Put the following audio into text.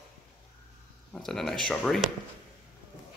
That's a nice shrubbery.